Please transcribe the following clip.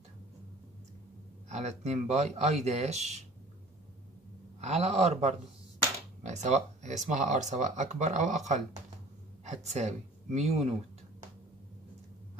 على 2 pi I dash على R برضو، سواء اسمها R سواء أكبر أو أقل، هتساوي mu naught.